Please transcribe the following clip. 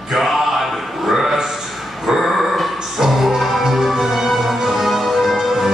God rest her soul.